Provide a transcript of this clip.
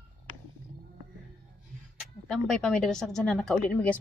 Tambay pa mi diri sa dyan na nakauli mi, guys.